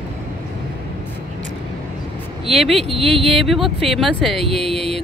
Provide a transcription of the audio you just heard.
ये भी बहुत फेमस है ये।